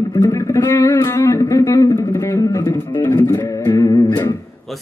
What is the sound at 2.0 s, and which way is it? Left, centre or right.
Guitar, left.